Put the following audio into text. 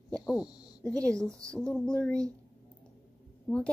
Yeah, oh, the video's a little blurry. We'll get.